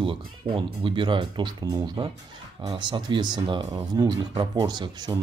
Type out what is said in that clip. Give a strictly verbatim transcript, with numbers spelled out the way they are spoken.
Как он выбирает то, что нужно. Соответственно, в нужных пропорциях все.